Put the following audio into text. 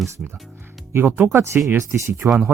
보겠습니다. 이거 똑같이 USDC 교환.